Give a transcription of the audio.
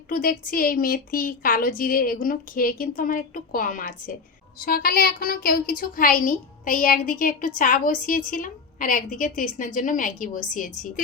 একটু দেখছি এই মেথি, কালো জিরে এগুলো খেয়ে কিন্তু আমার একটু কম আছে। সকালে এখনও কেউ কিছু খায়নি, তাই একদিকে একটু চা বসিয়েছিলাম আর একদিকে তৃষ্ণার জন্য ম্যাগি বসিয়েছি।